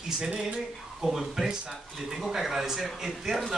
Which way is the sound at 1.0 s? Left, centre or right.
Centre.